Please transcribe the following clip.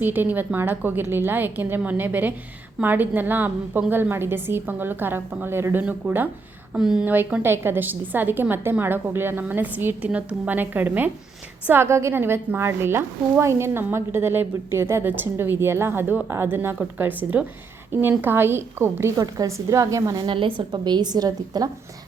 ಸ್ವೀಟೇನು ಇವತ್ತು ಮಾಡೋಕ್ಕೋಗಿರಲಿಲ್ಲ, ಯಾಕೆಂದರೆ ಮೊನ್ನೆ ಬೇರೆ ಮಾಡಿದ್ನೆಲ್ಲ, ಪೊಂಗಲ್ ಮಾಡಿದ್ದೆ, ಸಿಹಿ ಪೊಂಗಲ್ಲು ಖಾರ ಪೊಂಗಲ್ ಎರಡೂ ಕೂಡ ವೈಕುಂಠ ಏಕಾದಶಿ ದಿವಸ. ಅದಕ್ಕೆ ಮತ್ತೆ ಮಾಡೋಕೆ ಹೋಗಲಿಲ್ಲ. ನಮ್ಮನೆ ಸ್ವೀಟ್ ತಿನ್ನೋದು ತುಂಬಾ ಕಡಿಮೆ. ಸೊ ಹಾಗಾಗಿ ನಾನು ಇವತ್ತು ಮಾಡಲಿಲ್ಲ. ಹೂವು ಇನ್ನೇನು ನಮ್ಮ ಗಿಡದಲ್ಲೇ ಬಿಟ್ಟಿರುತ್ತೆ, ಅದು ಚೆಂಡು ಇದೆಯಲ್ಲ ಅದನ್ನು ಕೊಟ್ಟು ಕಳಿಸಿದ್ರು. ಇನ್ನೇನು ಕಾಯಿ ಕೊಬ್ಬರಿ ಕೊಟ್ಟು ಕಳಿಸಿದ್ರು. ಹಾಗೆ ಮನೆಯಲ್ಲೇ ಸ್ವಲ್ಪ ಬೇಯಿಸಿರೋದಿತ್ತಲ್ಲ.